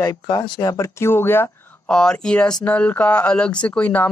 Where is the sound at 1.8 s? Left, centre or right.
Centre.